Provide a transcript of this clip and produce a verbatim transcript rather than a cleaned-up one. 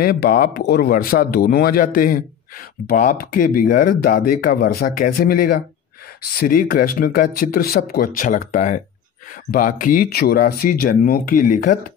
बाप और वर्षा दोनों आ जाते हैं। बाप के बिगर दादे का वर्षा कैसे मिलेगा? श्री कृष्ण का चित्र सबको अच्छा लगता है। बाकी चौरासी जन्मों की लिखत।